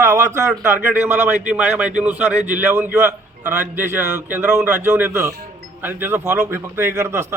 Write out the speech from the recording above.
आवाचं target हे मला माहिती, माझ्या माहितीनुसार हे जिल्ह्याहून किंवा केंद्राहून, राज्याहून येतं आणि त्याचं फॉलोअप हे फक्त हे करत असतात.